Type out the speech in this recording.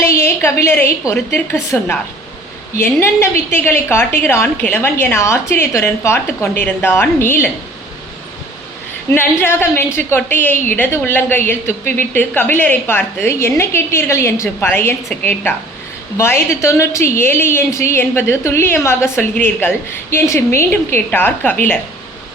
கபிலரை பொறுத்திருக்க சொன்னார். என்னென்ன வித்தைகளை காட்டுகிறான் கிழவன் என ஆச்சரியத்துடன் பார்த்து கொண்டிருந்தான் நீலன். நன்றாக மென்று கொட்டையை இடது உள்ளங்கையில் துப்பிவிட்டு கபிலரை பார்த்து என்ன கேட்டீர்கள் என்று பழையன் கேட்டார். வயது 97 என்று என்பது துல்லியமாக சொல்கிறீர்கள் என்று மீண்டும் கேட்டார் கபிலர்.